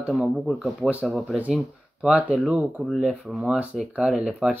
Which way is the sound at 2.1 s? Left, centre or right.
Right.